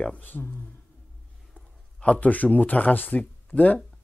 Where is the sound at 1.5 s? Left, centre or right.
Left.